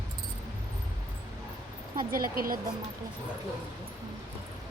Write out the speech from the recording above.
మధ్యలోకి వెళ్ళొద్దాం అట్లా.